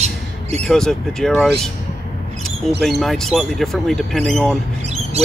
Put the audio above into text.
Because of Pajeros all being made slightly differently depending on where